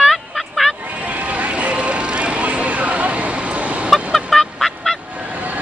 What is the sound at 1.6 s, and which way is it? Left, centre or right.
Vehicle, right.